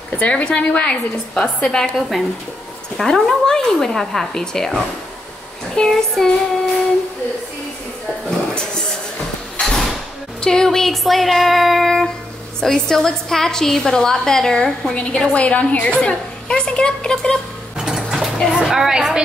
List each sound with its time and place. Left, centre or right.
0.2 s a woman's voice: left
1.6 s a woman's voice: centre
5.9 s a woman's voice: centre
9.6 s sliding door: centre
10.4 s a sound: centre
12.5 s a woman's voice: centre
17.7 s a sound: centre
18.5 s a woman's voice: centre